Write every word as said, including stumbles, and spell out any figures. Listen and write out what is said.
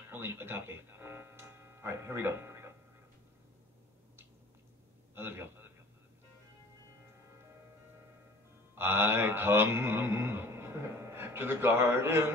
Only agape. All right, here we go. I love y'all. I come to the garden.